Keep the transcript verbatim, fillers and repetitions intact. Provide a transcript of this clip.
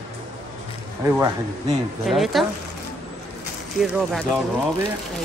هي واحد اثنين ثلاثة. ثلاثة. في الرابع ده ده كمان. الرابع.